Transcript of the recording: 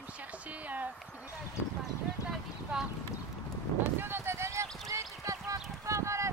Chercher un filet. Ne t'agite pas, ne t'agite pas. Attention, dans ta dernière foulée, tu passes un coup fort dans la